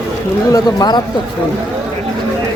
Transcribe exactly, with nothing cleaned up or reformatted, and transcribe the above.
ফুলগুলো তো মারাত্মক ফুল।